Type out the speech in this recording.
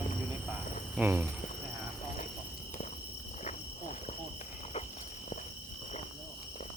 อยู่ในป่า อืม ไปหาเขาให้ก่อน โคตรโคตร